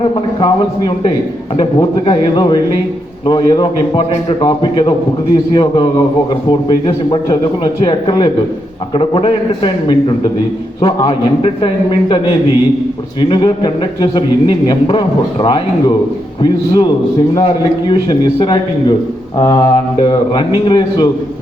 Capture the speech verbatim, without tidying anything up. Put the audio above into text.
మనకు కావాల్సినవి ఉంటాయి. అంటే పూర్తిగా ఏదో వెళ్ళి ఓ ఏదో ఒక ఇంపార్టెంట్ టాపిక్ ఏదో బుక్ తీసి ఒక ఒక- ఒక four pages important చదువుకుని వచ్చి అక్కర్లేదు. అక్కడ కూడా ఎంటర్టైన్మెంట్ ఉంటుంది. సో ఆ ఎంటర్టైన్మెంట్ అనేది ఇప్పుడు శ్రీను గారు కండక్ట్ చేస్తారు. ఎన్ని number of drawing, quiz, seminar, elocution, essay writing and running race.